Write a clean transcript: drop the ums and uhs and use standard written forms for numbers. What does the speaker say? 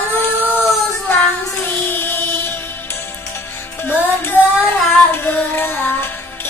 Halus langsing bergerak-gerak.